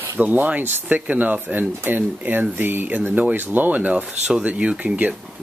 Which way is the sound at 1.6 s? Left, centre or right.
Right.